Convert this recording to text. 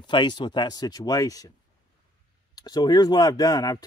Faced with that situation. So here's what I've done. I've